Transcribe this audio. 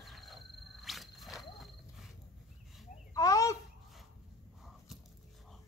Auf!